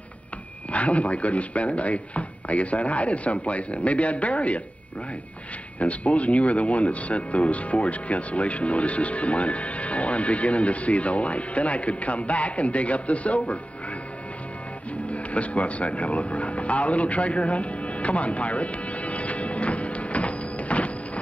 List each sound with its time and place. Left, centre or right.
0.7 s speech: left
5.8 s speech: left
15.0 s a sound: left